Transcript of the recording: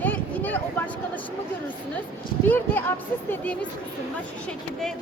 Yine o başkalaşımı görürsünüz. Bir de apsis dediğimiz kısım var. Şu şekilde.